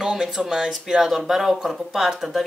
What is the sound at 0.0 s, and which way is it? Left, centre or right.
Speech, centre.